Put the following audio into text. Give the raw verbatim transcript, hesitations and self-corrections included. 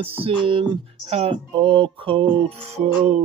Hot or cold, frozen.